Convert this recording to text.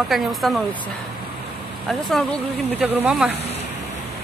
Пока не восстановится. А сейчас она долго жить будет. Я говорю, мама,